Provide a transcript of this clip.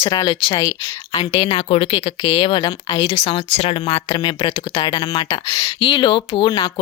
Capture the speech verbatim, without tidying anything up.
సంవత్సరాలు వచ్చాయి. అంటే నా కొడుకు ఇక కేవలం ఐదు సంవత్సరాలు మాత్రమే బ్రతుకుతాడనమాట. ఈలోపు నా.